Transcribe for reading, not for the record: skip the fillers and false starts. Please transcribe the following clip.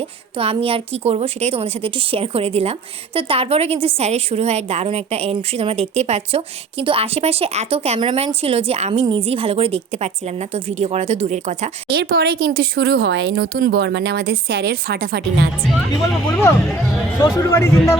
তো আমি আর কি করব সেটাই তোমাদের সাথে একটু শেয়ার করে দিলাম। তো তারপরে কিন্তু স্যারের শুরু হয় দারুণ একটা এন্ট্রি, তোমরা দেখতেই পাচ্ছ। কিন্তু আশেপাশে এত ক্যামেরাম্যান ছিল যে আমি নিজেই ভালো করে দেখতে পাচ্ছিলাম না, তো ভিডিও করা তো দূরের কথা। এরপরে কিন্তু শুরু হয় নতুন বর মানে আমাদের স্যারের ফাটাফাটি নাচ। কি বলবো, বলবো শ্বশুর বাড়ি জিন্দাবাদ।